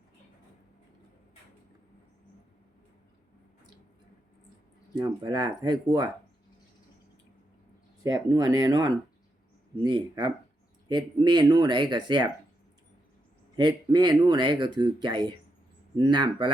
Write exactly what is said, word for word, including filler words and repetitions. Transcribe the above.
น้ำปลาร้าไทยครัว แซ่บนัวแน่นอน นี่ครับเฮ็ดเมนูใดก็แซ่บ เฮ็ดเมนูใดก็ถูกใจ น้ำปลา